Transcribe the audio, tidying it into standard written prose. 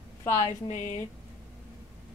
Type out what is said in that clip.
5 May.